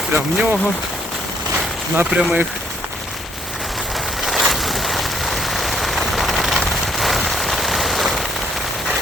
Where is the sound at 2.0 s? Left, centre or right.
Centre.